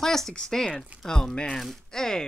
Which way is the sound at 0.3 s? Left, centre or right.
Left.